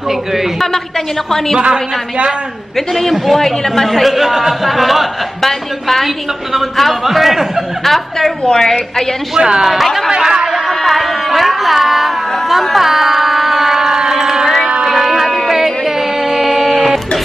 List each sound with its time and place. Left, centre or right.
2.9 s speech: centre
4.1 s a man's voice: centre
5.4 s speech: centre
6.5 s a man's voice: centre
7.8 s speech: centre
8.5 s a woman's voice: centre
9.4 s speech: right
10.7 s a sound: centre
14.1 s music: centre
14.9 s sheep: centre
15.5 s music: centre
16.3 s a sound: centre